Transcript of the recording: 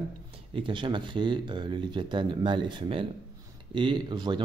Et qu'Hachem a créé le Léviathan mâle et femelle, et voyant